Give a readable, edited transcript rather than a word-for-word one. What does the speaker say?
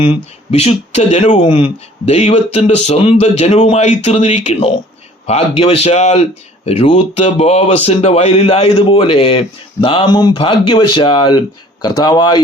വിശുദ്ധ ജനവും ദൈവത്തിന്റെ സ്വന്തം ജനവുമായി തീർന്നിരിക്കുന്നു. ഭാഗ്യവശാൽ രൂത്ത് ബോവസിന്റെ വയലിലായതുപോലെ നാമും ഭാഗ്യവശാൽ കർത്താവായ